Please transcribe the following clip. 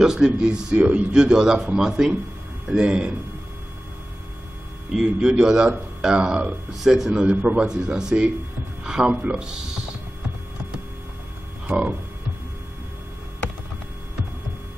Just leave this, you do the other formatting, and then you do the other setting of the properties and say Amplus Hub.